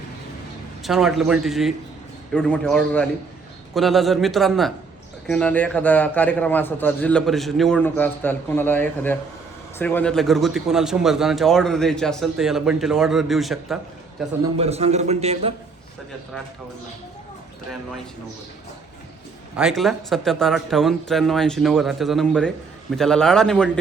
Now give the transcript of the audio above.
छान वाटलं बंटीची एवढी मोठी ऑर्डर आली. कोणाला जर मित्रांना कोणाला एखादा कार्यक्रम असतात, जिल्हा परिषद निवडणुका असतात, कोणाला एखाद्या श्रीगोंद्यातल्या घरगुती कोणाला 100 जणांची ऑर्डर द्यायची असेल तर याला बंटीला ऑर्डर देऊ शकता. त्याचा नंबर सांग रे बंटी एकदा. 7758938090. ऐकला? 7758938090 हा त्याचा नंबर आहे. मी त्याला लाडाने बंटी.